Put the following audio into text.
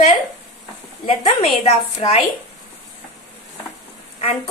Well, let the maida fry and